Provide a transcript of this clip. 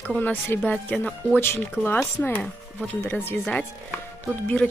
У нас, ребятки, она очень классная. Вот надо развязать. Тут бирочка.